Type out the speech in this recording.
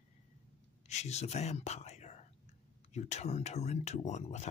She's a vampire. You turned her into one without.